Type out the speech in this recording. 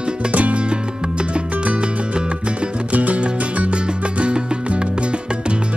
(no speech)